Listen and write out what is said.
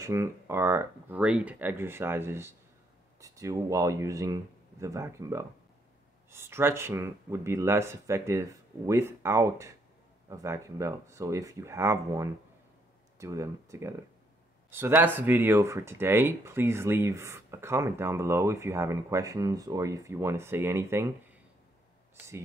Are great exercises to do while using the vacuum bell. Stretching would be less effective without a vacuum bell, so if you have one, do them together. So that's the video for today. Please leave a comment down below if you have any questions or if you want to say anything. See you.